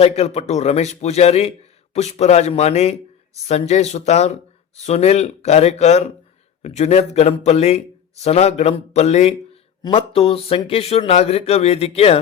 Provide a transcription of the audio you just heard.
Cycle ಪಟು ರಮೇಶ್ ಪೂಜಾರಿ, ಪುಷ್ಪರಾಜ್ ಮಾನೆ, ಸಂಜಯ್ ಸುತಾರ್, ಸುನಿಲ್ ಕಾರೇಕರ್, ಜುನೇದ್ ಗಡಂಪಲ್ಲಿ, ಸನಾ ಗಡಂಪಲ್ಲಿ ಮತ್ತು ಸಂಕೇಶ್ವರ ನಾಗರಿಕ ವೇದಿಕೆಯ.